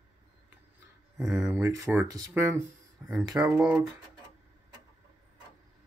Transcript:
And wait for it to spin and catalog.